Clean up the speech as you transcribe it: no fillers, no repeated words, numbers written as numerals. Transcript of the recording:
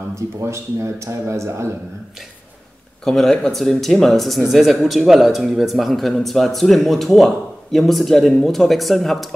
Und die bräuchten wir halt teilweise alle. Ne? Kommen wir direkt mal zu dem Thema. Das ist eine sehr, sehr gute Überleitung, die wir jetzt machen können, und zwar zu dem Motor. Ihr musstet ja den Motor wechseln, habt